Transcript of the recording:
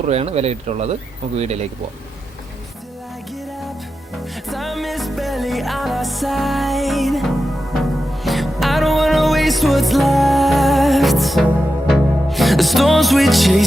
രൂപയാണ് വില ഇട്ടിട്ടുള്ളത്. നമുക്ക് വീഡിയോയിലേക്ക് പോകാം. Till I get up, time is barely on our side. I don't wanna waste what's left. The storms we chase.